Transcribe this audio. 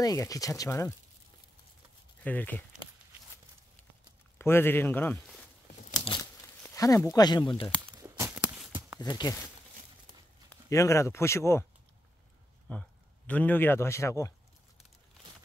꺼내기가 귀찮지만은 그래도 이렇게 보여드리는 거는 산에 못 가시는 분들, 그래서 이렇게 이런 거라도 보시고 눈요기라도 하시라고.